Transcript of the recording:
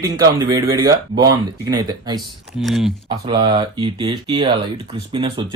ఇంకా ఉంది వేడి వేడిగా, బాగుంది చికెన్ అయితే నైస్. అసలు ఈ టేస్ట్ కి ఆ లైట్ క్రిస్పీనెస్ వచ్చి.